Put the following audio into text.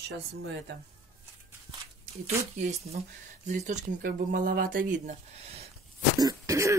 Сейчас мы это... И тут есть, но за листочками как бы маловато видно.